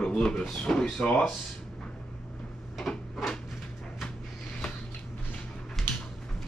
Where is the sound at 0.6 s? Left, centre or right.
Left.